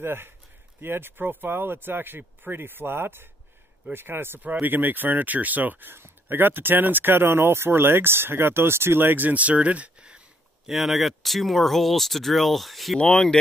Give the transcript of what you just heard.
The edge profile, it's actually pretty flat, which kind of surprised. We can make furniture. So I got the tenons cut on all four legs. I got those two legs inserted, and I got two more holes to drill. Long day.